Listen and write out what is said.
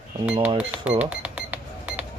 900।